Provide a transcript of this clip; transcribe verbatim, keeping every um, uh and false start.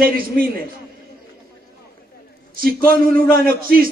Τέσσερις μήνες. Σηκώνουν ουρανοξύστες.